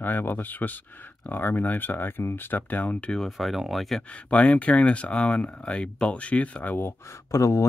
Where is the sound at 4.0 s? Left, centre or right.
Left.